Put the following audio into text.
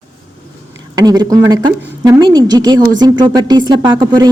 அனைவருக்கும் வணக்கம். நம்ம இன்னைக்கு ஜிகே ஹவுசிங் ப்ராப்பர்ட்டிஸில் பார்க்க போகிற